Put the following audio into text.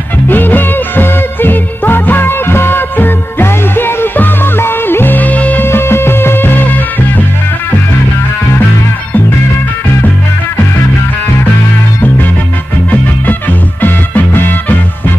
一年四季多彩多姿，人间多么美丽。